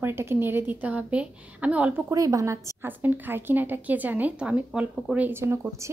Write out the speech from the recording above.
এটাকে নেড়ে দিতে হবে। আমি অল্প করেই বানাচ্ছি, হাজব্যান্ড খায় কিনা এটা কে জানে, তো আমি অল্প করে এই জন্য করছি।